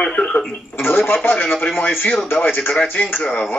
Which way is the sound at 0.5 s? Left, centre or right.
Left.